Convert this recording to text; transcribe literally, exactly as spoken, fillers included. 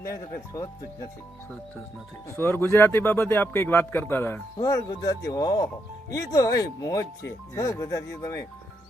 તો કઈ શોધતું જ નથી. શોધતું જ નથી. સ્વર ગુજરાતી બાબતે આપ કંઈક વાત કરતા હતા. સ્વર ગુજરાતી, હો, એ તો એ મોજ છે. સ્વર ગુજરાતી તમે.